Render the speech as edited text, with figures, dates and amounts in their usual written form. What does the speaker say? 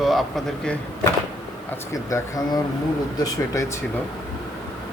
তো আপনাদেরকে আজকে দেখানোর মূল উদ্দেশ্য এটাই ছিল।